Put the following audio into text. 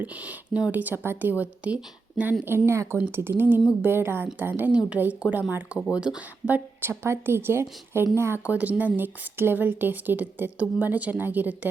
ನೋಡಿ, ಚಪಾತಿ ಒತ್ತಿ ನಾನು ಎಣ್ಣೆ ಹಾಕ್ಕೊತಿದ್ದೀನಿ. ನಿಮಗೆ ಬೇಡ ಅಂತ ಅಂದರೆ ನೀವು ಡ್ರೈ ಕೂಡ ಮಾಡ್ಕೋಬೋದು. ಬಟ್ ಚಪಾತಿಗೆ ಎಣ್ಣೆ ಹಾಕೋದ್ರಿಂದ next level taste ಇರುತ್ತೆ, ತುಂಬಾ ಚೆನ್ನಾಗಿರುತ್ತೆ.